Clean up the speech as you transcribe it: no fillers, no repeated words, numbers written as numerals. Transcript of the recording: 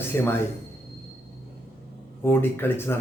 രഹസ്യമായി ഓടിക്കളിച്ച്.